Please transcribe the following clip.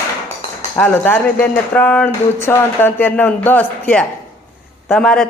હાલો, ધાર્મી બેનને 3 દુ 6, 3 13 9, 10 થયા. તમારે.